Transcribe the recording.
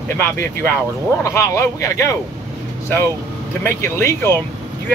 It might be a few hours. We're on a hot load. We got to go. So to make it legal, you